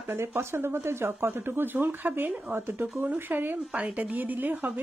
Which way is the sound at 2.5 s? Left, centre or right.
Right.